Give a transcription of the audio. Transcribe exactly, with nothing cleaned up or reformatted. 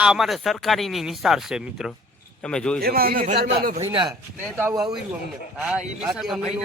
અમારે સરકારીની નિશાળ છે મિત્રો, તમે જોઈ શકો. નિશાળમાં અમે ભણ્યા તે તો આવું આવ્યું અમને. હા, ઈ બાકી અમને.